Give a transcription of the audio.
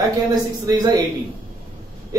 ಯಾಕೆಂದ್ರೆ 6 3 18.